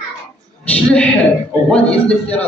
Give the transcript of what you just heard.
Ccleḥ, ɣwad yas liftiraḍ.